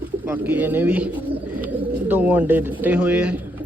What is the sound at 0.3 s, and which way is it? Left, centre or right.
Speech, centre.